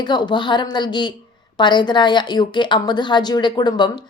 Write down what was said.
ഉപഹാരം നൽകി. പരേതനായ UK Ammad ഹാജിയുടെ കുടുംബം.